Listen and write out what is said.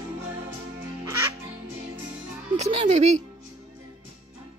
What's the matter, baby?